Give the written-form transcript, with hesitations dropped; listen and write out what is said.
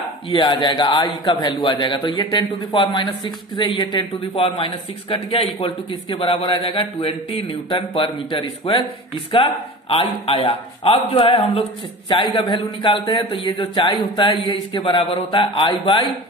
ये आ जाएगा, आई का वैल्यू आ जाएगा। तो ये 10 to the power -6 से ये 10 to the power -6 cut गया, इक्वल टू किसके बराबर आ जाएगा, 20 न्यूटन पर मीटर स्क्वायर इसका आई आया। अब जो है हम लोग चाई का वैल्यू निकालते हैं, तो ये जो चाई होता है ये इसके बराबर होता है आई बाई।